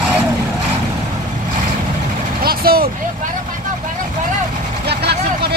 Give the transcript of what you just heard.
Klakson. Ayo bareng Pak To, bareng, bareng. Ya klakson kode.